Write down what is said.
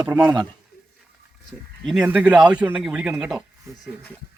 പ്രമാണം തന്നെ. ഇനി എന്തെങ്കിലും ആവശ്യമുണ്ടെങ്കിൽ വിളിക്കണം കേട്ടോ. ശരി.